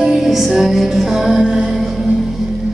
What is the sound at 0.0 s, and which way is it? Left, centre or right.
Music, centre.